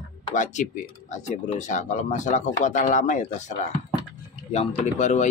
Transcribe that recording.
Wajib ya, wajib berusaha. Kalau masalah kekuatan lama ya terserah. Yang beli baru.